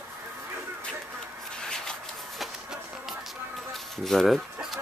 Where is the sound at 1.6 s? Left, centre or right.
Centre.